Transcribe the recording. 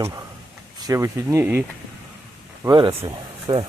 Ще вихідні і вересень. Все.